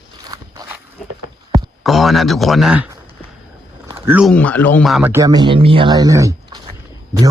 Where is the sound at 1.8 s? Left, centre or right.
Centre.